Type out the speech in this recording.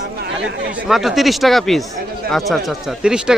মাত্র 30 টাকা পিস। আচ্ছা আচ্ছা আচ্ছা, 30 টাকা।